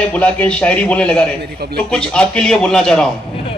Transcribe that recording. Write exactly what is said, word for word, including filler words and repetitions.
बुला के शायरी बोलने लगा रहे, तो कुछ आपके लिए बोलना चाह रहा हूँ।